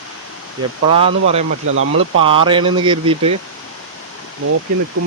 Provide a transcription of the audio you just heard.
എപ്പോഴാന്ന് പറയാൻ പറ്റില്ല. നമ്മൾ പാറയാണെന്ന് കരുതിയിട്ട് നോക്കി നിൽക്കുമ്പോൾ.